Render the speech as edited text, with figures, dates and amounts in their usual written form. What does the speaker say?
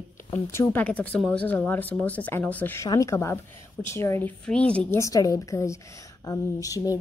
2 packets of samosas, a lot of samosas, and also shami kebab, which she already freezed yesterday because she made.